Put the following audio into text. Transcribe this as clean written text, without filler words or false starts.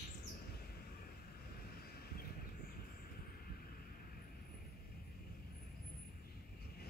(no speech)